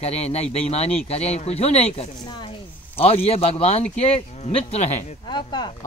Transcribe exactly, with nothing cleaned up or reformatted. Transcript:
करें, नहीं बेईमानी करें, कुछ नहीं करते। और ये भगवान के मित्र हैं।